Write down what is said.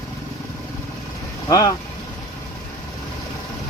હા.